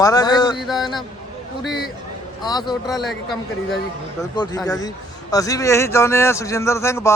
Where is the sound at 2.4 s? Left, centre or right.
Centre.